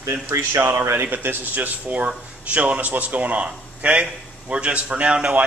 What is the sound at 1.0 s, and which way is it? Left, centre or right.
Speech, right.